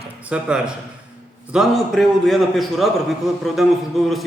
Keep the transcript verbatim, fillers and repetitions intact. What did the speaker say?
Це перше. З даного приводу я напишу рапорт, ми коли проведемо службове розслідування.